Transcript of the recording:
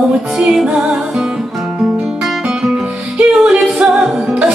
Паутина и улица.